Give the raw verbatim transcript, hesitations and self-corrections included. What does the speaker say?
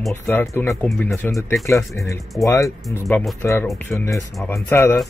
Mostrarte una combinación de teclas en el cual nos va a mostrar opciones avanzadas.